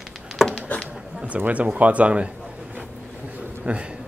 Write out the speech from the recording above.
怎么会这么夸张呢？哎。